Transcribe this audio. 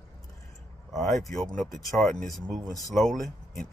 All right, if you open up the chart and it's moving slowly in